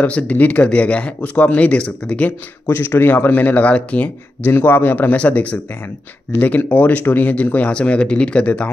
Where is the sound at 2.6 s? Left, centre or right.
Left.